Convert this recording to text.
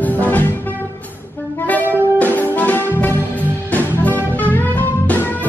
(no speech)